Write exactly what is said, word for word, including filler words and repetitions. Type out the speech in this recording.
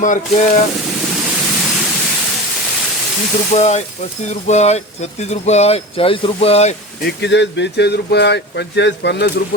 Mark तीस रुपये, पस्तीस रुपये, छत्तीस रुपये, चाळीस रुपये, एक्केचाळीस, बेचाळीस रुपये, पंचेचाळीस, पन्नास रुपये.